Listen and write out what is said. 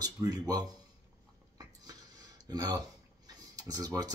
Really well. And hell, this is what